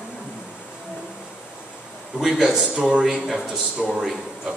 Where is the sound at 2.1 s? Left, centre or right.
Centre.